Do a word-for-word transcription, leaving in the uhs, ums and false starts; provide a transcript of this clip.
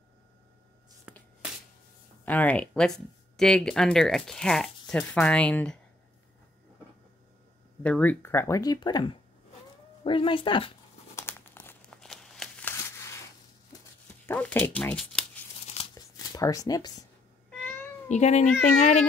All right, let's dig under a cat to find the root crop. Where'd you put them? Where's my stuff? Don't take my parsnips. You got anything hiding